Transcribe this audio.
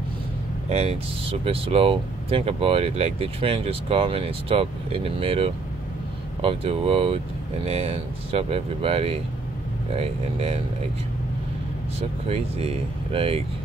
And it's super slow. Think about it, like the train just come and it stop in the middle of the road and then stop everybody, right? And then like so crazy, like.